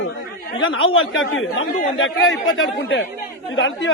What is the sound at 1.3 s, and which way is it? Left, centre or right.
Speech, left.